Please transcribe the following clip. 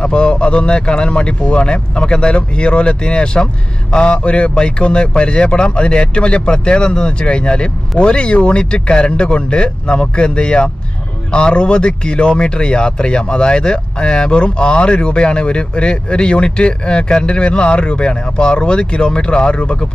അപ്പോൾ അതൊന്ന് കാണാൻ വേണ്ടി പോവുകയാണ്. നമുക്ക് എന്തായാലും ഹീറോയിലെത്തിയതിനു ശേഷം ആ ഒരു ബൈക്ക് ഒന്ന് പരിചയപ്പെടാം. അതിന്റെ ഏറ്റവും വലിയ പ്രത്യേകത എന്തെന്ന് വെച്ച് കഴിഞ്ഞാൽ ഒരു യൂണിറ്റ് കറണ്ട് കൊണ്ട് നമുക്ക് എന്ത് ചെയ്യാം, 60 കിലോമീറ്റർ യാത്ര ചെയ്യാം. അതായത് വെറും 6 രൂപയാണ് ഒരു യൂണിറ്റ് കറണ്ടിന് വരുന്ന 6 രൂപയാണ്. അപ്പോൾ 60 കിലോമീറ്റർ 6 രൂപക്ക്.